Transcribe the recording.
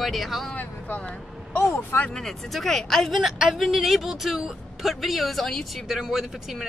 Idea. How long have I been filming? Oh, 5 minutes. It's okay. I've been enabled to put videos on YouTube that are more than 15 minutes.